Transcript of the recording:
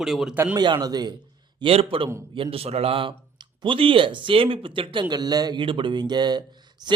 ஒரு தன்மையானது ஏற்படும் என்று சொல்லலாம். புதிய சேமிப்பு திட்டங்களில் ஈடுபடுவீங்க.